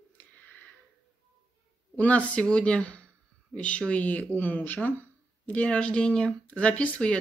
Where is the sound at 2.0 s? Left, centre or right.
Left.